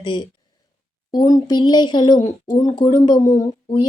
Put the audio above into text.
உன் பிள்ளைகளும் உன் குடும்பமும்.